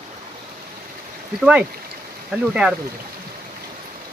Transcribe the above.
बिट्टू भाई चल उठे यार तू।